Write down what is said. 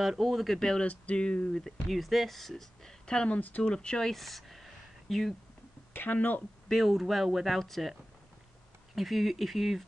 All the good builders do use this. It's Telemon's tool of choice. You cannot build well without it. If you've